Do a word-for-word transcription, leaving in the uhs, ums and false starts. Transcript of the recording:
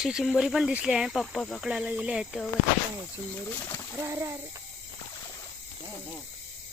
चिंबोरी पण दिसली आहे, पप्पा पकडायला गेले आहेत तेव्हा आहे चिंबोरी. अरे अरे अरे.